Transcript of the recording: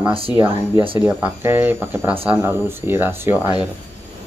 Masih yang biasa dia pakai perasan lalu si rasio air.